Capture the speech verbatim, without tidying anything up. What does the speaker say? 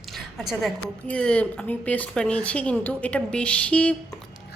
আচ্ছা দেখো, আমি পেস্ট বানিয়েছি, কিন্তু এটা বেশি।